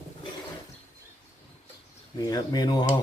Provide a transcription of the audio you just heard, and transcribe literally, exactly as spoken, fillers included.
นี่ครับเมนูเฮา